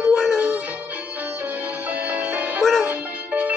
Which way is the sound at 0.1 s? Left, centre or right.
Centre.